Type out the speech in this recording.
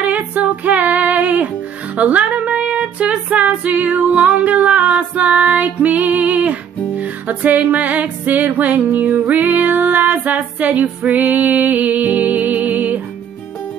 It's okay. I'll light up my enter sign so you won't get lost like me. I'll take my exit when you realize I set you free.